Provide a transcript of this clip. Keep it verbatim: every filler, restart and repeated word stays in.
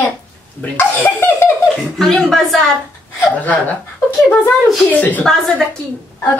Brincadeira. Ano yung bazar? Bazar, ah? O que? Bazar o quê? Baza daqui.